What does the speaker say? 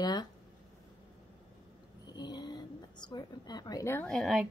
And that's where I'm at right now. And I